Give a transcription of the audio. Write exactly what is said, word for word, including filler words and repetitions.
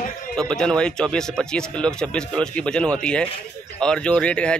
तो वजन वही चौबीस से पच्चीस किलो छब्बीस किलो की वजन होती है। और जो रेट है।